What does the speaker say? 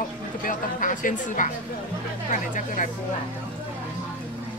就不要动它，先吃吧，等下再过来剥啊。